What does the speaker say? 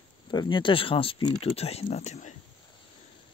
Pewnie też Hans pił tutaj na tym.